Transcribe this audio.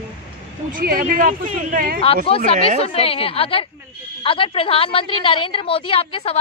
पूछिए, अभी आपको सुन रहे हैं। आपको सभी सुन रहे हैं। अगर प्रधानमंत्री नरेंद्र मोदी आपके सवाल।